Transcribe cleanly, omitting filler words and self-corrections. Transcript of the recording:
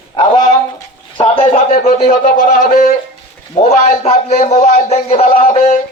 এবং সাথে সাথে প্রতিহত করা হবে। মোবাইল থাকলে মোবাইল ভেঙে ফেলা হবে।